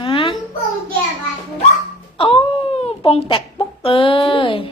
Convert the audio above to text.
โอ้ ปงแตกปกเลย